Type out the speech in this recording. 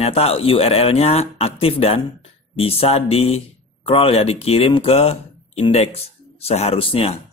Ternyata URL-nya aktif dan bisa di crawl ya, dikirim ke indeks seharusnya.